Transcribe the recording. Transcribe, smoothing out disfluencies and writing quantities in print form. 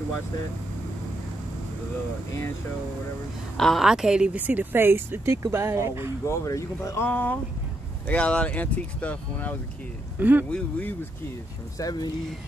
Watch that? The little and show or whatever. I can't even see the face to think about it. Oh, when you go over there, you can be like, oh. They got a lot of antique stuff when I was a kid. When we was kids from 70.